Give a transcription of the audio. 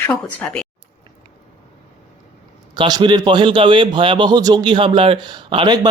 সহজভাবে। কাশ্মীরের পহেলগাঁওয়ে ভয়াবহ জঙ্গি হামলার আরেক।